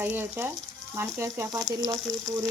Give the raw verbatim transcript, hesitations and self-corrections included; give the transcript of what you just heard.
అయితే మనకి చపాతీల్లోకి, పూరి.